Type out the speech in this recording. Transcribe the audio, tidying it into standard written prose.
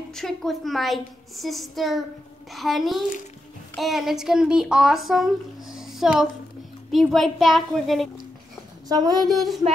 Trick with my sister Penny, and it's gonna be awesome. So be right back. So I'm gonna do this.